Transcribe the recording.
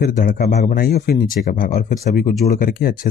फिर धड़ का भाग बनाइए और फिर नीचे का भाग, और फिर सभी को जोड़ करके अच्छे।